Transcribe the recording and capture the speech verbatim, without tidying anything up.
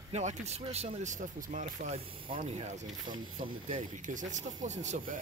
No, I can swear some of this stuff was modified army housing from, from the day, because that stuff wasn't so bad.